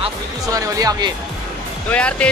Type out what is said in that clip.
आप बिल्कुल सुनाने वाली आगे। तो यार।